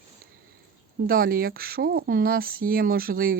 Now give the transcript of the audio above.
Далі, якщо у нас є можливість